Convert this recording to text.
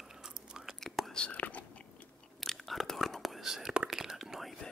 ¿Qué puede ser? Ardor no puede ser porque no hay D.